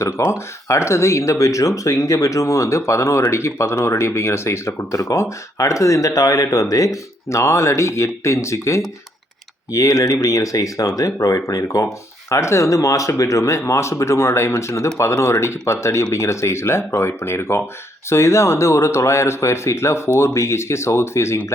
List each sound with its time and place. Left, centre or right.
0.0 s speech: left
9.7 s speech: left